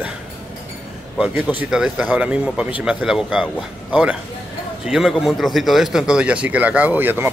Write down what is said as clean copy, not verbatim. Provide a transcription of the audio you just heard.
Cualquier cosita de estas ahora mismo para mí se me hace la boca agua. Ahora, si yo me como un trocito de esto, entonces ya sí que la cago y a tomar.